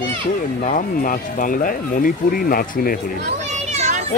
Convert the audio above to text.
কিন্তু এর নাম নাচ বাংলায় মণিপুরি নাচুনে হরিণ।